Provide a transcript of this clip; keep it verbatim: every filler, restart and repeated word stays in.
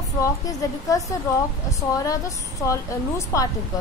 Rock is there because the rock, uh, soil are the sol, uh, loose particles.